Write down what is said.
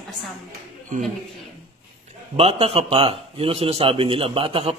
Asam na mithiin. Bata ka pa. Yun ang sinasabi nila. Bata ka.